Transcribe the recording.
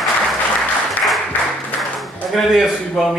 Agradeço igualmente.